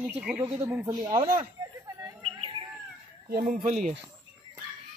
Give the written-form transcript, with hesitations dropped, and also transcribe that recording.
नीचे खोदोगे तो मूंगफली आओ ना, ये मूंगफली है।